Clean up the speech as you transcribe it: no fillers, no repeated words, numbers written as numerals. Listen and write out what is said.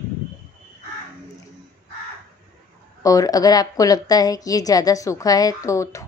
और अगर आपको लगता है कि ये ज़्यादा सूखा है तो।